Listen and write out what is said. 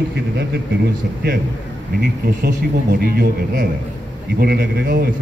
General del Perú en Santiago, ministro Zósimo Morillo Herrada, y por el agregado de